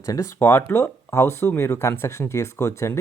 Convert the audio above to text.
స్పాట్లో హౌస్ మీరు కన్స్ట్రక్షన్ చేసుకోవచ్చండి.